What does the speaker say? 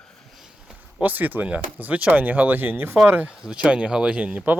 Освітлення. Звичайні галогенні фари, звичайні галогенні.